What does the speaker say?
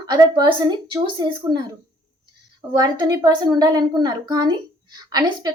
Other పర్సన్ని చూస్ చేసుకున్నారు. వారితో పర్సన్ ఉండాలనుకున్నారు. కానీ అన్ఎక్స్పెక్టెడ్.